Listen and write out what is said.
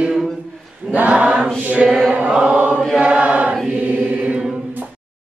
Nam się objawił.